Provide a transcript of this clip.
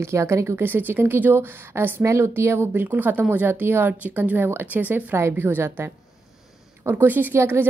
किया करें, क्योंकि इससे चिकन की जो स्मेल होती है वो बिल्कुल ख़त्म हो जाती है और चिकन जो है वो अच्छे से फ्राई भी हो जाता है। और कोशिश किया करें।